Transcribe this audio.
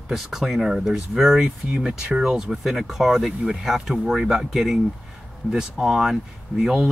Cleaner. There's very few materials within a car that you would have to worry about getting this on. The only